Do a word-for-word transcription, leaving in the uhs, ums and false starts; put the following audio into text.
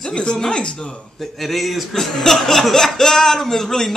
You Them is feel me? nice though. They, it is crispy. Them is really